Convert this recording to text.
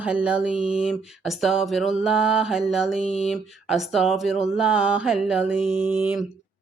അലീം, അസ്തഗ്ഫിറുല്ലാഹൽ അലീം, അസ്തഗ്ഫിറുല്ലാഹൽ അലീം.